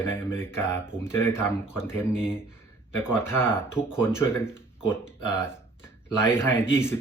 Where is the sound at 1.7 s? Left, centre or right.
Centre.